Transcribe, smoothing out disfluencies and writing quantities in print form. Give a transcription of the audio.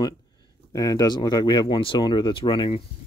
And it doesn't look like we have one cylinder that's running.